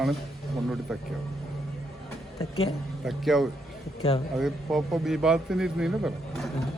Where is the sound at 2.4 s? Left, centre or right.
Left.